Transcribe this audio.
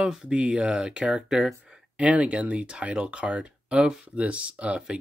Of the character, and again the title card of this figure.